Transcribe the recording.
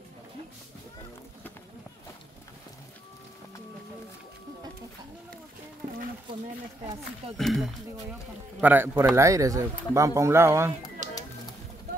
Bueno, ponerle pedacitos de, digo yo, por el aire, se van para un lado, ¿va?